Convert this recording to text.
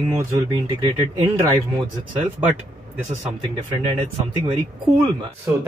Modes will be integrated in drive modes itself, but this is something different and it's something very cool, man. So